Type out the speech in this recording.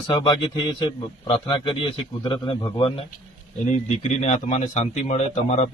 સહભાગી થઈએ છીએ, પ્રાર્થના કરીએ છીએ કુદરતને, ભગવાનને, એની દીકરીને આત્માને શાંતિ મળે. તમારા.